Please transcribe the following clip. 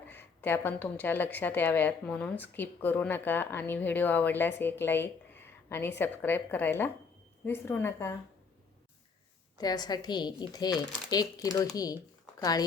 त्या पण तुमच्या लक्षात याव्यात म्हणून स्किप करू नका आणि व्हिडिओ आवडल्यास एक लाईक आणि सबस्क्राईब करायला विसरू नका. त्यासाठी इथे 1 किलो ही काळी.